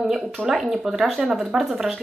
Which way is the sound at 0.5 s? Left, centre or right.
Centre.